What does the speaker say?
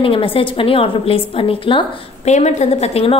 நீங்கள் மெசேஜ் பண்ணி order place பண்ணிக்கலாம். பேமெண்ட் வந்து பார்த்தீங்கன்னா.